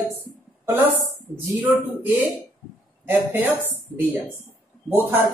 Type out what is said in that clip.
Plus 0 to a fx dx, both are।